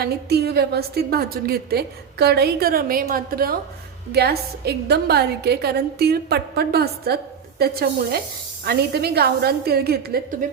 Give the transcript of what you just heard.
आणि तीळ व्यवस्थित भाजून घेते. कढई गरम आहे, मात्र गॅस एकदम बारीक आहे, कारण तीळ पटपट भाजतात त्याच्यामुळे. आणि इथे मी गावरान तीळ घेतले, तुम्ही.